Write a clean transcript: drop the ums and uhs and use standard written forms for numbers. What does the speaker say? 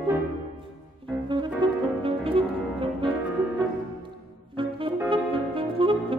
(no speech)